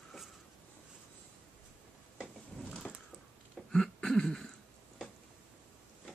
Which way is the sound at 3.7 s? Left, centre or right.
Centre.